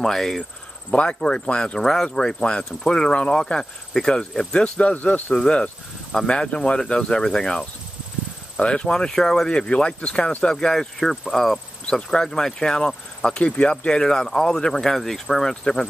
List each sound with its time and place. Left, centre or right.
0.0 s speech: centre
0.9 s speech: centre
4.9 s cricket: left
5.3 s speech: centre